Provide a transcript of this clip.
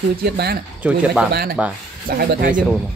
ជួយជាតិបាន ជួយជាតិបានបាទ បាទហើយបើថាយើង